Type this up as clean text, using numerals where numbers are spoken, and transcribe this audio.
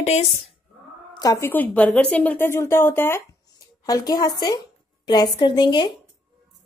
Test काफ़ी कुछ burger से मिलता जुलता होता है। हल्के हाथ से प्रेस कर देंगे।